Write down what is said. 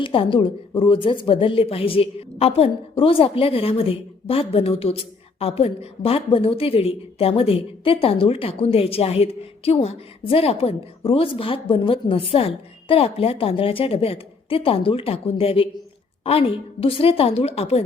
तांदूळ रोजच बदलले पाहिजे. आपण रोज आपल्या घरामध्ये भात बनवतोच. आपण भात बनवते वेळी त्यामध्ये ते तांदूळ टाकून द्यायचे आहेत किंवा जर आपण रोज भात बनवत नसाल तर आपल्या तांदळाच्या डब्यात ते तांदूळ टाकून द्यावे आणि दुसरे तांदूळ आपण.